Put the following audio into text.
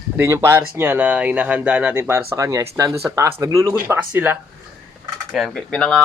Then yung pares niya na hinahanda natin para sa kanya is nandun sa taas. Naglulugon pa kasi sila. Yan, pinangako.